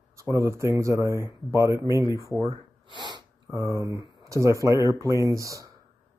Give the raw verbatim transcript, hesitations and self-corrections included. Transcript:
It's one of the things that I bought it mainly for. Um, since I fly airplanes.